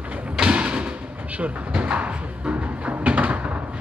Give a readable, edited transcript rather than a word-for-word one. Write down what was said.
Sure.